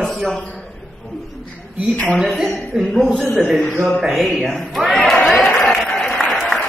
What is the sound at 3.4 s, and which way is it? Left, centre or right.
Speech, centre.